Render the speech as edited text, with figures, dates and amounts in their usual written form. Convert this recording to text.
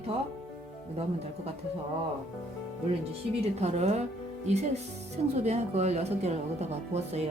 넣으면 될 것 같아서 원래 이제 12리터를 이 생수병 그걸 6개를 여기다가 부었어요.